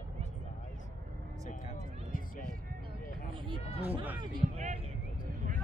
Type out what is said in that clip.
Se cansan.